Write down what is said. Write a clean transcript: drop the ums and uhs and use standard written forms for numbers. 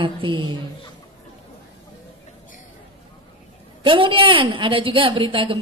Hati. Kemudian ada juga berita gembira.